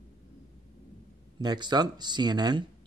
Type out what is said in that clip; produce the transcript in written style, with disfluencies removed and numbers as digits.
Next up, CNN.